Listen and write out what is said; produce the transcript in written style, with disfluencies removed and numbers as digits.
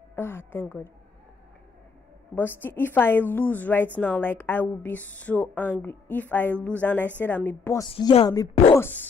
Ah, thank God. But still, if I lose right now, like, I will be so angry. If I lose and I said I'm a boss, yeah, I'm a boss.